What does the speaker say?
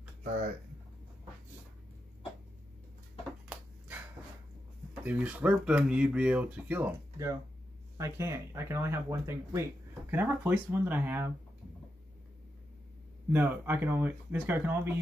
All right. If you slurped them, you'd be able to kill them. Go. I can't. I can only have one thing. Wait, can I replace the one that I have? No, I can only... This card can only be